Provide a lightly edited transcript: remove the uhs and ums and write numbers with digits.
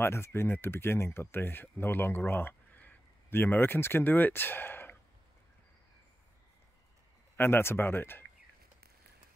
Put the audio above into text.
Might have been at the beginning, but they no longer are. The Americans can do it, and that's about it.